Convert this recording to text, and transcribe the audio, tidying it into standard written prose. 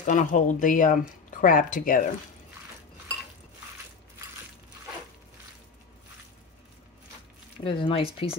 It's going to hold the crab together. There's a nice piece.